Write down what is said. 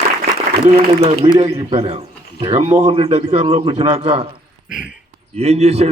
ఎందుకంటే ఇందాక మీడియాకి చెప్పాను నేను, జగన్మోహన్ రెడ్డి అధికారంలోకి వచ్చినాక ఏం చేశాడు?